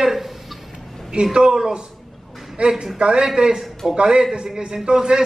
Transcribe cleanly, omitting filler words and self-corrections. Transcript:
Y todos los ex cadetes o cadetes en ese entonces.